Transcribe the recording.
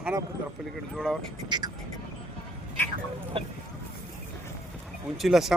हा ना, जरा पलीकडे जोडावर. उंचीला.